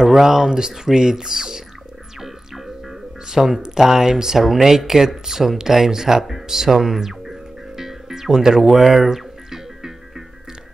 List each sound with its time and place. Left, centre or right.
0.0 s speech: centre
2.1 s music: centre
3.3 s speech: centre
4.4 s speech: centre
6.4 s music: centre